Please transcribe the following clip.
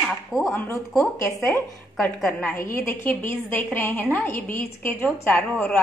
आपको अमरूद को कैसे कट करना है। ये देखिए बीज देख रहे हैं ना, ये बीज के जो चारों ओर।